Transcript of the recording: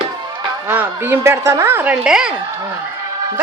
బియ్యం పెడతానా రండి.